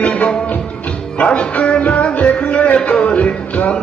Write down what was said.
হাসতে না দেখলে তোরে।